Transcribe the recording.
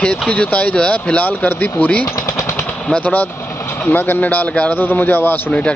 खेत की जुताई जो है फिलहाल कर दी पूरी। मैं गन्ने डाल के आ रहा था तो मुझे आवाज़ सुनी।